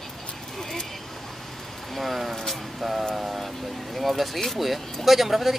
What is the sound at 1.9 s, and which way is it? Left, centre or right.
Speech, centre.